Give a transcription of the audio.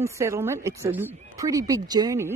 Settlement. It's a pretty big journey.